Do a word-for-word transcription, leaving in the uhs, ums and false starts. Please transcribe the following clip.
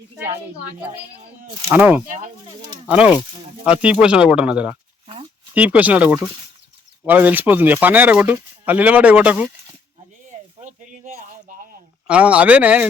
అను అను, ఆ తీపి వచ్చినాడు కొట్టను జరా, తీపి వచ్చినాడు కొట్టు, వాళ్ళకి తెలిసిపోతుంది. పనేర కొట్టు, వాళ్ళు నిలబడే కొట్టకు. ఆ, అదేనే.